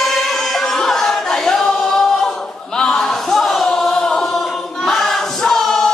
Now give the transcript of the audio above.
Tayo! Marchons! Marchons!